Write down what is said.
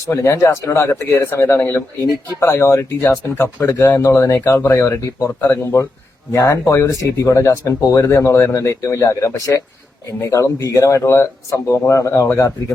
ഞാൻ ജാസ്മിനോട് അകത്ത് കയറിയ സമയത്താണെങ്കിലും എനിക്ക് priority Jasmine cup എടുക്കുക എന്നുള്ളതിനേക്കാൾ പ്രയോറിറ്റി പുറത്തിറങ്ങുമ്പോൾ ഞാൻ പോയ ഒരു സ്റ്റേറ്റിൽ കൂടെ ജാസ്മിൻ പോകരുത് എന്നുള്ളതായിരുന്നു എന്റെ ഏറ്റവും വലിയ ആഗ്രഹം. പക്ഷെ എന്നെക്കാളും ഭീകരമായിട്ടുള്ള സംഭവങ്ങളാണ് അവളെ കാത്തിരിക്കുന്നത്.